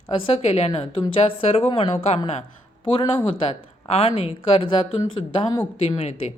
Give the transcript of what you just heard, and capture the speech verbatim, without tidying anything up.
असं केल्यानं तुमच्या सर्व मनोकामना पूर्ण होतात आणि कर्जातून सुद्धा मुक्ती मिळते.